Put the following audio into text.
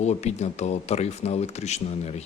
Було піднято тариф на електричну енергію.